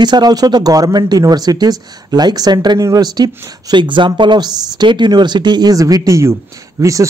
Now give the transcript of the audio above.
These are also the government universities like Central University. So example of state university is VTU,